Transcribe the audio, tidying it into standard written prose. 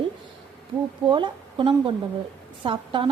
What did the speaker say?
பூ போல குணம் கொண்டவர்கள். சாஃப்டான.